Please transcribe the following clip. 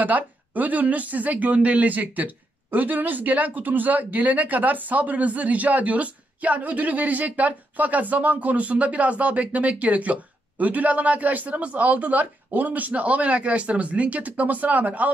Kadar ödülünüz size gönderilecektir. Ödülünüz gelen kutunuza gelene kadar sabrınızı rica ediyoruz. Yani ödülü verecekler fakat zaman konusunda biraz daha beklemek gerekiyor. Ödül alan arkadaşlarımız aldılar. Onun dışında alamayan arkadaşlarımız linke tıklamasına rağmen.